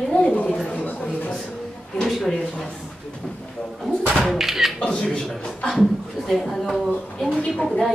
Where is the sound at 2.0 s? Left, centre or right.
Centre.